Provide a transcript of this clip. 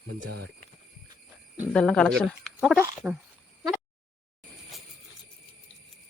മഞ്ചാടി. ഇതെല്ലാം കളക്ഷൻ നോക്കട്ടെ.